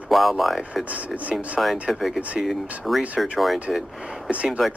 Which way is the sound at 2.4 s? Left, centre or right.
Centre.